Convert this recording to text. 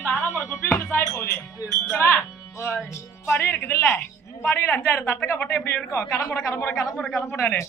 ஆலமரம் குப்பி வந்து சாய போகுது. படி இருக்குது இல்ல, படியில 5-6 தட்டக்க போட்டா எப்படி இருக்கும்? கடமுட கடமுட கடமுட கடமுடான்னு.